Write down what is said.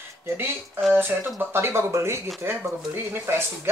Jadi saya itu tadi baru beli gitu ya, baru beli ini PS3.